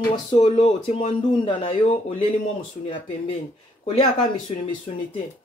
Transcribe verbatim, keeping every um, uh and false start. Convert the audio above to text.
Mwa solo, otie mwa ndunda na yo, oleli mwa mosuni na pembeni. Kolia kaka misuni misuni te.